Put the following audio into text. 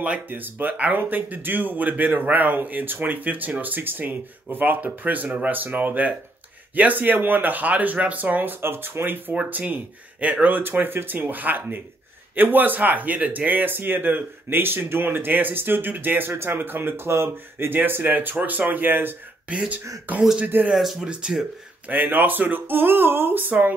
Like this, but I don't think the dude would have been around in 2015 or 16 without the prison arrest and all that. Yes, he had one of the hottest rap songs of 2014 and early 2015 with Hot Nigga. It was hot. He had a dance. He had the nation doing the dance. They still do the dance every time they come to the club. They dance to that twerk song he has, bitch, goes to dead ass with his tip. And also the ooh song.